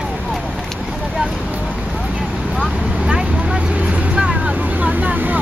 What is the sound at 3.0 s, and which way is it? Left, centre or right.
Vehicle, centre.